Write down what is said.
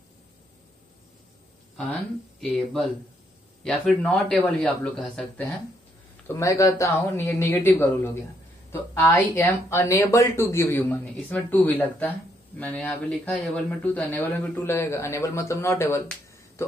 Unable या फिर not able भी आप लोग कह सकते हैं। तो मैं कहता हूं निगेटिव का रूल हो गया, तो I am unable to give you money, इसमें टू भी लगता है, मैंने यहाँ पे लिखा है एबल में टू, तो अनेबल में भी टू लगेगा, अनेबल मतलब not able. तो।